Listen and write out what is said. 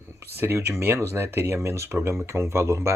Seria o de menos, né? Teria menos problema que um valor.